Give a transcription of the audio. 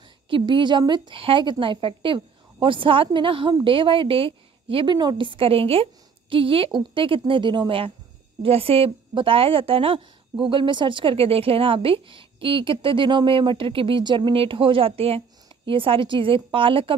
कि बीज अमृत है कितना इफ़ेक्टिव। और साथ में ना हम day by day ये भी नोटिस करेंगे कि ये उगते कितने दिनों में है। जैसे बताया जाता है ना, गूगल में सर्च करके देख लेना आप भी कि कितने दिनों में मटर के बीज जर्मिनेट हो जाते हैं, ये सारी चीज़ें। पालक का।